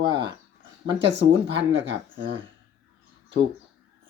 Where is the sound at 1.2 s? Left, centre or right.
Right.